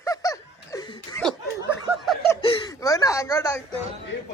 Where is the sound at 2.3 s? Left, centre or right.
Centre.